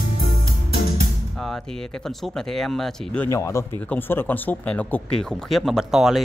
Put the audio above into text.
Thì cái phần súp này thì em chỉ đưa nhỏ thôi, vì cái công suất của con súp này nó cực kỳ khủng khiếp mà bật to lên.